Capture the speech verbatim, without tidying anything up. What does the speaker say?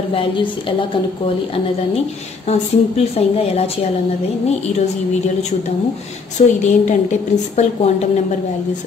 Values ఎలా కనుక్కోవాలి అన్నదాన్ని సింప్లిఫైంగ్గా ఎలా చేయాలన్నదాన్ని ఈరోజు ఈ వీడియోలో చూద్దాము. సో ఇదేంటంటే principal quantum number values.